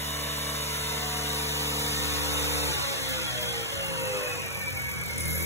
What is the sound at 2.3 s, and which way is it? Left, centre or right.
Vehicle, centre.